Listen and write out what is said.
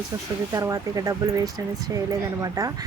వస్తుంది, తర్వాత ఇక డబ్బులు వేస్ట్ అనేసి చేయలేదనమాట.